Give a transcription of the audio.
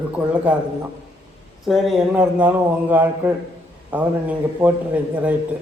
கொள்ளைக்காரன் தான். சரி, என்ன இருந்தாலும் உங்கள் ஆட்கள் அவரை நீங்கள் போட்டுறீங்க, ரைட்டு.